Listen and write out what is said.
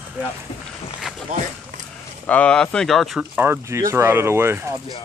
Yeah. I think our Jeeps are out of the way.